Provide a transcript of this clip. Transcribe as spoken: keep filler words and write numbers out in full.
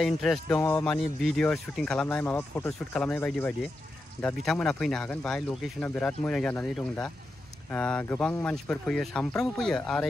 Interest दङ मानि video shooting खालामनाय, माबा फट' शुट खालामनाय बायदि बायदि, दा बिथांमोना फैनो हागोन। बाहाय लकेसना बिराद मोजां जानानै दं। दा गोबां मानसिफोर फैयो, सानफ्रामबो फैयो आरो।